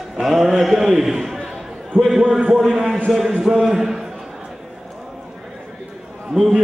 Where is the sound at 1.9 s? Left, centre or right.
Right.